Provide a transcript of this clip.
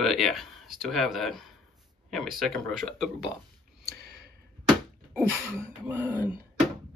But yeah, still have that. Yeah, my second brush I ever bought. Oof, come on.